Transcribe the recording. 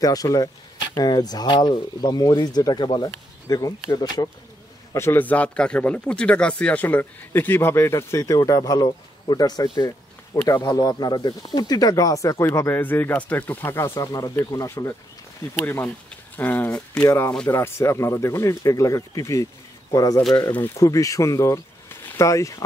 আসলে ঝাল বা মরিচ যেটাকে বলে, দেখুন প্রিয় দর্শক, আসলে জাত কাকে বলে, প্রতিটা গাছই আসলে একইভাবে, এটার চাইতে ওটা ভালো, ওটার চাইতে ওটা ভালো। আপনারা দেখুন প্রতিটা গাছ একইভাবে, যে এই গাছটা একটু ফাঁকা আছে, আপনারা দেখুন আসলে কি পরিমাণ পেয়ারা আমাদের আসছে। আপনারা দেখুন এগুলাকে পিপি করা যাবে এবং খুবই সুন্দর। তাই।